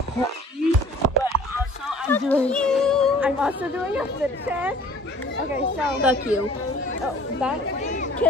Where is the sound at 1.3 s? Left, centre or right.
Right.